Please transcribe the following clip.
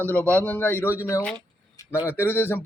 అందులో భాగంగా ఈరోజు మేము తెలుగుదేశం.